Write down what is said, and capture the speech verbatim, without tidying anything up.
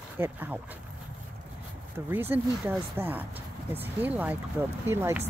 it out. The reason he does that is he like the he likes